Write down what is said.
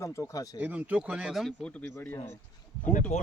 એકદમ ચોખા છે. એકદમ ચોખ્ખો ને એકદમ ફૂટ भी बढ़िया है। ફૂટ.